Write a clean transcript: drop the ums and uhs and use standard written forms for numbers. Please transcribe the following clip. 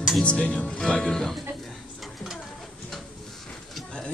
Beats Daniel by Goodbell.